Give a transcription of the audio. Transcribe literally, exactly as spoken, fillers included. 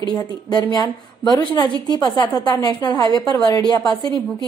નીકળી હતી. દરમિયાન ભરૂચ નજીકથી પસાર થતા નેશનલ હાઈવે પર વરડિયા પાસેની ભૂખી